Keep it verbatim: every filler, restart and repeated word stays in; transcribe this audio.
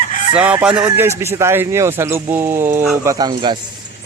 Sa panood guys, bisitahin niyo sa Lobo, Batangas.